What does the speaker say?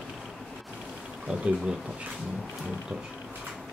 I thought you bring a torch. No, no torch.